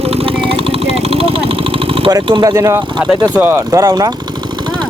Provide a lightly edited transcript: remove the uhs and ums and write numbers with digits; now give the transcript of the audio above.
মানে একদম ডুবো পানি। পরে তোমরা যেন হাতাইতেছ, ডরাও না? না।